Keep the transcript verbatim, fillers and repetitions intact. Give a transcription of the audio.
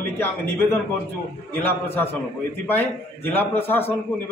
ବୋଲିକି ଆମେ ନିବେଦନ କରୁଛୁ ଜିଲ୍ଲା ପ୍ରଶାସନକୁ। ଏଥିପାଇଁ ଜିଲ୍ଲା ପ୍ରଶାସନକୁ।